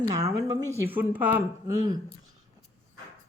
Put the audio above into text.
หนาวมันบ่มีขี้ฝุ่นพร้อม